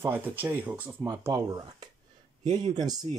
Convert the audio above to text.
The J-hooks of my PowerRack. Here you can see